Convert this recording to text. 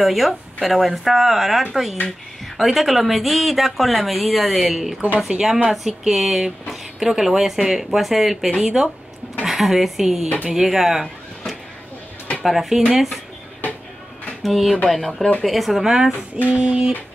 Yo, pero bueno, estaba barato y ahorita que lo medí, da con la medida del, ¿cómo se llama? Así que creo que lo voy a hacer, voy a hacer el pedido, a ver si me llega para fines. Y bueno, creo que eso nomás. Y